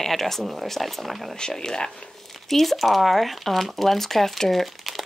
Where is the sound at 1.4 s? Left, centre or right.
Centre.